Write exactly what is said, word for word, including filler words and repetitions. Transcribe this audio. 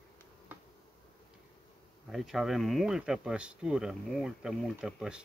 Aici avem multă păstură, multă, multă păstură.